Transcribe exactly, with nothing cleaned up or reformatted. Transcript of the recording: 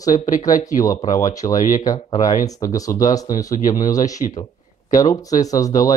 Прекратила права человека, равенство, государственную и судебную защиту. Коррупция создала.